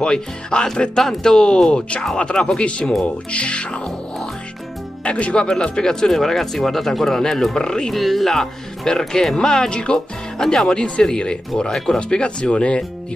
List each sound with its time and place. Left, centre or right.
0.0 s speech: centre
7.9 s speech: centre
12.0 s speech: left